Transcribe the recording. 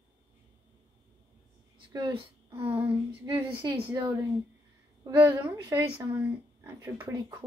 Let's go to see it's loading. Because I'm going to show you something actually pretty cool.